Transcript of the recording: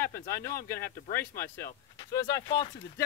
Happens, I know I'm going to have to brace myself. So as I fall to the